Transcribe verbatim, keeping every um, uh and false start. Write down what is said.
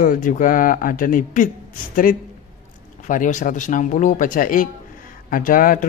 Juga ada nih Beat Street Vario seratus enam puluh P C X ada.